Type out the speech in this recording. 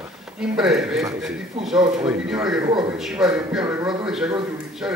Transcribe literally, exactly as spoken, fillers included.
In breve, è diffusa oggi l'opinione che il ruolo principale di un piano regolatore sia quello di utilizzare